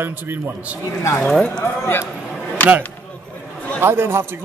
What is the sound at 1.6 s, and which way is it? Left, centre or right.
Speech, left.